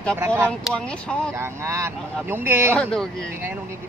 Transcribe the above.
Cap orang tua ngesot. Jangan, nyungging. Aduh, Nyungging aja nungging.